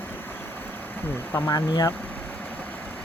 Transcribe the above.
นี่ประมาณนี้ครับ